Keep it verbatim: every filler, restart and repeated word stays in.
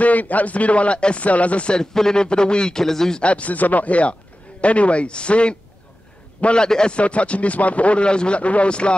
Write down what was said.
Happens to be the one like S L, as I said, filling in for the Weedkillers whose absence are not here. Anyway, seeing one like the S L touching this one for all of those who was at the roast last.